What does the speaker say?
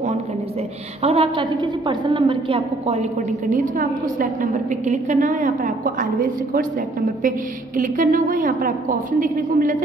On करने से। अगर आप चाहते हैं किसी पर्सनल नंबर की आपको कॉल रिकॉर्डिंग करनी है तो आपको सिलेक्ट नंबर पे क्लिक करना है। यहाँ पर आपको always record select number पे क्लिक करना होगा। यहाँ पर आपको ऑप्शन देखने को मिला था।